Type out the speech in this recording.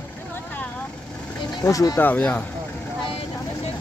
Tuaj su tas yog?